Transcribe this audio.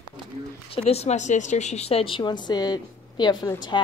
So this is my sister. She said she wants to be up for the tag.